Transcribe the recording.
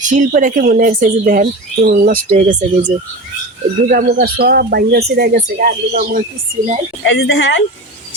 শিল্পটা কেমন হয়ে গেছে, এই যে দেখেন কেমন নষ্ট হয়ে গেছে। এই যে ডুগা মুগা সব ভাঙ্গা ছিঁড়ে গেছে গা, ডুগা মুগা কিচ্ছু নাই। এই যে দেখেন।